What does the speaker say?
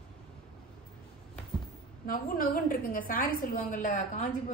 Now நவ்வுன்னு இருக்குங்க. Sorry சொல்லுவாங்கல்ல, காஞ்சிபுரம்.